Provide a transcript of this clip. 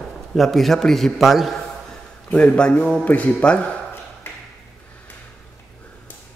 La pieza principal con el baño principal.